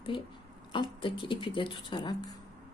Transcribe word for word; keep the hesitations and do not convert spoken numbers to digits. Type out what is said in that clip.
Ve alttaki ipi de tutarak.